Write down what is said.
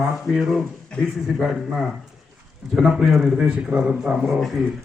ಆತ್ಮೀಯರು, DCC ಬ್ಯಾಂಕ್ನ ಜನಪ್ರಿಯ ನಿರ್ದೇಶಕರಾದಂಥ ಅಮರಾವತಿ.